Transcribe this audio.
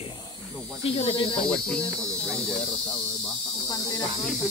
Sí, yo le digo.